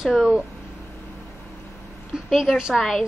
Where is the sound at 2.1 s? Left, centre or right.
Centre.